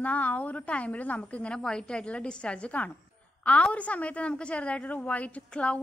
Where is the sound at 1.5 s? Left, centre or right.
Centre.